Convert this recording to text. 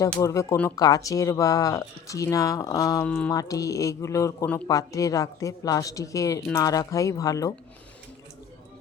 করবে কোনো কাচের বা চীনা মাটি এগুলোর কোনো পাত্রে রাখতে, প্লাস্টিকে না রাখাই ভালো।